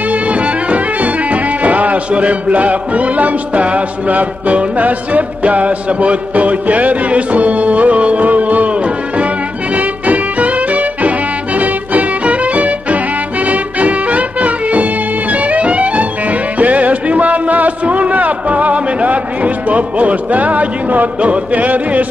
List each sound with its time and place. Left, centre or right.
0.7 s music: right
9.8 s music: right